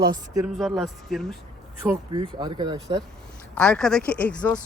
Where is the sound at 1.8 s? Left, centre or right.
Centre.